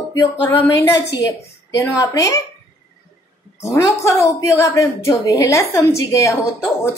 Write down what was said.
ઉપયોગ કરવા માંડ્યા છીએ, તેનો આપણે ઘણો ખરો ઉપયોગ આપણે જો વહેલા સમજી ગયા હોત તો.